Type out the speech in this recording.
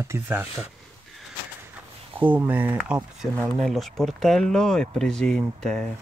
Climatizzata. Come optional nello sportello è presente